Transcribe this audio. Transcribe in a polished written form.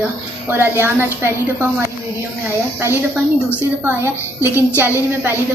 और अलियान आज पहली दफ़ा हमारी वीडियो में आया, पहली दफ़ा नहीं दूसरी दफ़ा आया, लेकिन चैलेंज में पहली।